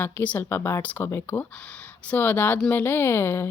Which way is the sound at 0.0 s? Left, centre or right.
Left.